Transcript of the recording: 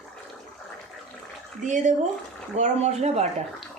দিয়ে দেবো গরম মশলা বাটা।